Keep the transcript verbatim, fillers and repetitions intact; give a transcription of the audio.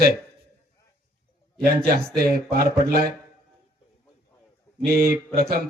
यांच्या हस्ते पार पडलाय. मी प्रथम.